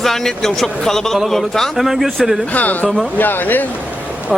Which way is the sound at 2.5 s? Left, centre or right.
Left.